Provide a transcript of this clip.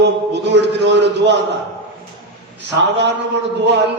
உது எடுத்துட்டு ஒரு துவா தான், சாதாரணமான துவா அல்ல.